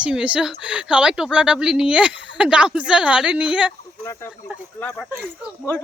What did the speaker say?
মেশো সবাই টোপলা টাপলি নিয়ে, গামছা ঘাড়ে নিয়ে।